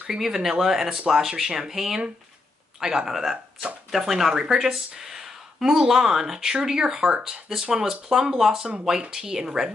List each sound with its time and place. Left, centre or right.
0.1 s speech: centre
3.1 s speech: centre
8.5 s speech: right
9.1 s speech: centre